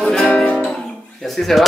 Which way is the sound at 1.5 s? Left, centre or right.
Centre.